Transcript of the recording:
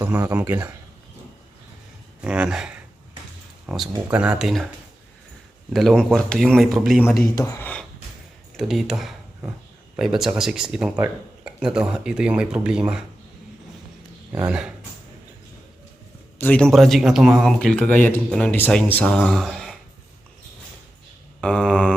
Mga kamukil. Ayan. O, subukan natin. Dalawang kwarto yung may problema dito. Ito dito. 5 at saka 6 itong part na to. Ito yung may problema. Ayan. So itong project na to, mga kamukil, kagaya din to ng design sa